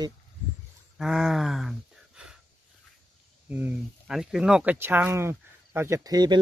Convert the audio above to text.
อันนี้คือนอกกระชังเราจะเทไป